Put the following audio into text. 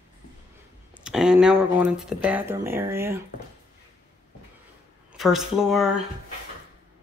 And now we're going into the bathroom area. First floor.